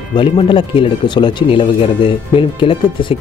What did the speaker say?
வளிமண்டல கீழடுக்கு சுழற்சி நிலவுகிறது. மேலும் கிழக்கு திசை.